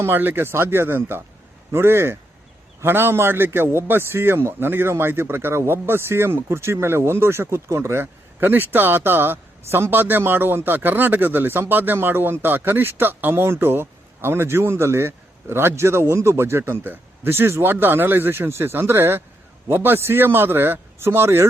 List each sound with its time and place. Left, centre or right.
0.0 s speech: right